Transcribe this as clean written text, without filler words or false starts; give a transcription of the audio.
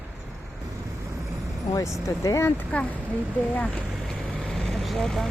Ось студентка йде вже до.